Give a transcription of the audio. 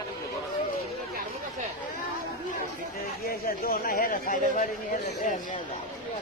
ভিতরে গিয়েছে তো না হেরা সাইডে বাড়ি নিয়ে হেরা।